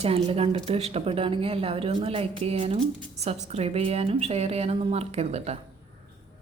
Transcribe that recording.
Channel കണ്ടിട്ട് ഇഷ്ടപ്പെടുകയാണെങ്കിൽ എല്ലാവരും ഒന്ന് ലൈക്ക് ചെയ്യാനും സബ്സ്ക്രൈബ് ചെയ്യാനും ഷെയർ ചെയ്യാനൊന്നും മറക്കരുത് കേട്ടോ.